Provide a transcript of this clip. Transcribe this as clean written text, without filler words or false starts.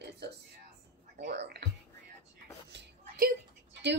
It's just do.